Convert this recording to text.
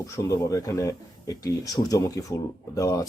খুব সুন্দরভাবে এখানে একটি সূর্যমুখী ফুল দেওয়া আছে।